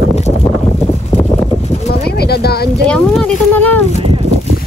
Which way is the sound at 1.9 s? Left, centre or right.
Left.